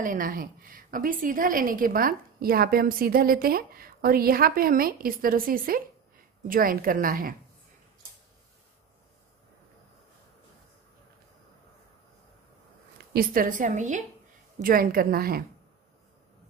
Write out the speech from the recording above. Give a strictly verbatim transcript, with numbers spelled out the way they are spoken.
लेना है। अभी सीधा लेने के बाद यहाँ पे हम सीधा लेते हैं और यहाँ पे हमें इस तरह से इसे ज्वाइन करना है। इस तरह से हमें ये ज्वाइन करना है।